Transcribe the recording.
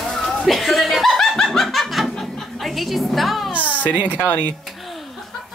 I hate you, stop. City and county.